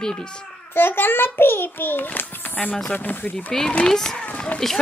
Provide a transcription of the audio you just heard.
Babys. Socken für Baby. Einmal Socken für die Babys. Ich